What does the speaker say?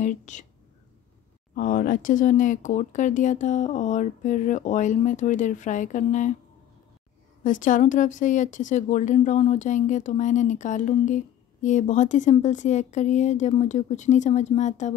मिर्च, और अच्छे से उन्हें कोट कर दिया था। और फिर ऑयल में थोड़ी देर फ्राई करना है। बस चारों तरफ से ये अच्छे से गोल्डन ब्राउन हो जाएंगे तो मैं इन्हें निकाल लूँगी। ये बहुत ही सिंपल सी एग करी है। जब मुझे कुछ नहीं समझ में आता।